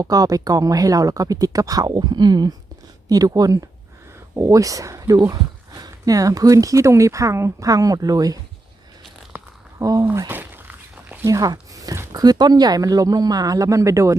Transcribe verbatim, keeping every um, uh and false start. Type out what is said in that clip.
ก็เอาไปกองไว้ให้เราแล้วก็พี่ติ๊กก็เผา อืม นี่ทุกคน โอ้ยดู เนี่ย พื้นที่ตรงนี้พังพังหมดเลย โอ้ย นี่ค่ะ คือต้นใหญ่มันล้มลงมา แล้วมันไปโดน